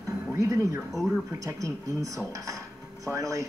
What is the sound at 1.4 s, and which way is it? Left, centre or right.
Speech, right.